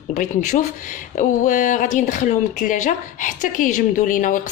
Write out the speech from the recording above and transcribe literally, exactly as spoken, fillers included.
بغيت نشوف. وغادي ندخلهم الثلاجة حتى كيجمدوا لينا.